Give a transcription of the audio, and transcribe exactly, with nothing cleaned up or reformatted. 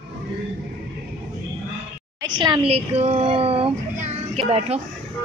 अस्सलाम वालेकुम। के बैठो।